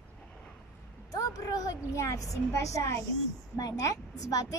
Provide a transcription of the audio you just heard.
Доброго дня всім бажаю! Мене звати